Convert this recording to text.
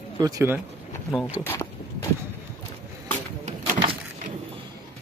4 kun 16.